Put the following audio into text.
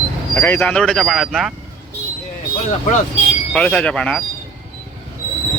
काही चांदवड्याच्या पाण्यात ना? फळस. फळसाच्या पानात.